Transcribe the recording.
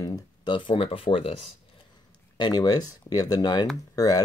the format before this. Anyways, we have the 9 Hieratic.